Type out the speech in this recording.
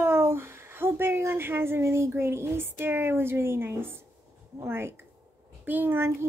So, hope everyone has a really great Easter. It was really nice, like, being on here.